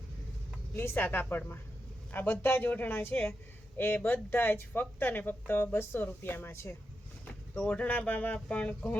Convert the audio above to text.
લીસા કાપડમાં. આ બધા જ ઓઢણા છે એ બધા જ ફક્ત ને ફક્ત 200 રૂપિયામાં છે. તો ઓઢણામાં પણ ઘણું.